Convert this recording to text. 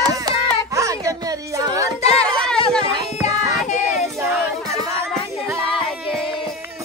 आज मेरी सुंदर मैया हे शोभा लागे।